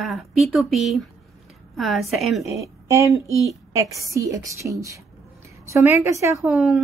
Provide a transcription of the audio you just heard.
P2P sa MEXC Exchange. So, meron kasi akong